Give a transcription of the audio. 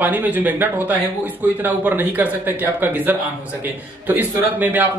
पानी में जो मैग्नेट होता है वो इसको इतना ऊपर नहीं कर सकता कि आपका गीजर ऑन हो सके। तो इस सूरत में मैं आप